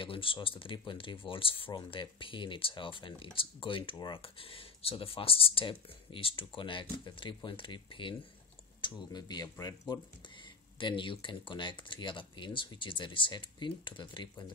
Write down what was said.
Going to source the 3.3 volts from the pin itself, and it's going to work. So the first step is to connect the 3.3 pin to maybe a breadboard. Then you can connect three other pins, which is the reset pin to the 3.3.